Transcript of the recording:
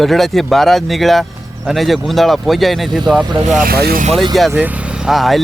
ગઢડાથી બહાર જ નીકળ્યા અને જે ગુંદાળા પહોંચ્યા નથી, તો આપણે તો આ ભાઈઓ મળી ગયા છે. આ હાલ.